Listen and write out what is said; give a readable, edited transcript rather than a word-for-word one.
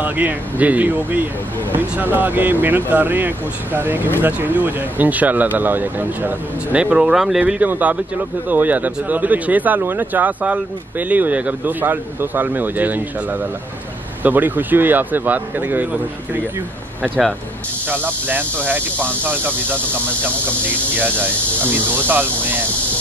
आ गए हैं, जी। हो गई है, तो इंशाल्लाह आगे मेहनत कर रहे हैं, कोशिश कर रहे हैं कि वीज़ा चेंज हो जाए। इंशाअल्लाह ताला हो जाएगा इंशाअल्लाह। नहीं, प्रोग्राम लेवल के मुताबिक चलो फिर तो हो जाता है। फिर तो अभी तो 6 साल हुए ना, 4 साल पहले ही हो जाएगा, अभी 2 साल में हो जाएगा इंशाअल्लाह ताला। तो बड़ी खुशी हुई आपसे बात करके, बहुत शुक्रिया। अच्छा, इंशाअल्लाह प्लान तो है कि 5 साल का वीज़ा तो कम से कम कंप्लीट किया जाए। अभी 2 साल हुए हैं।